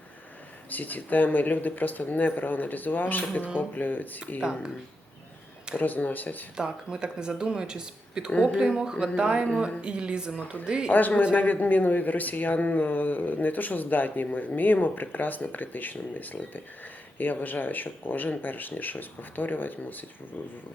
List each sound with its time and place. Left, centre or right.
0.7 s speech: left
5.7 s speech: left
6.6 s speech: centre
8.3 s speech: left
8.7 s a woman's voice: centre
11.3 s speech: left